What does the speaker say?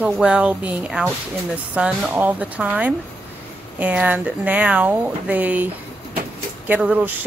So well being out in the sun all the time, and now they get a little